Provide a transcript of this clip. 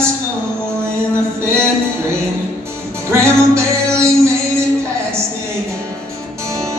School in the fifth grade. Grandma barely made it past eight.